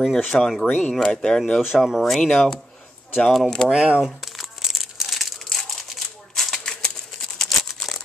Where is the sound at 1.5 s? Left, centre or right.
Centre.